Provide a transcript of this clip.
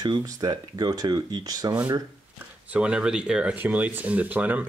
Tubes that go to each cylinder. So whenever the air accumulates in the plenum,